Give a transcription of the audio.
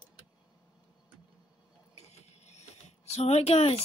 So alright guys.